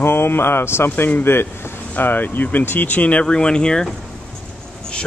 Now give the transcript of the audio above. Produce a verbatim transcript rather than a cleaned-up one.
Home uh, something that uh, you've been teaching everyone here?